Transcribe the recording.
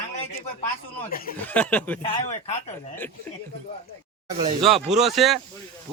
આંગળીથી કોઈ પાછું ન જાય. જાય હોય ખાતો જાય. જો આ ભૂરો છે.